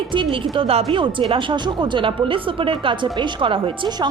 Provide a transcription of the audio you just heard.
একটি লিখিত দাবি ও জেলা শাসক ও জেলা পুলিশ সুপারের কাছে পেশ করা হয়েছে।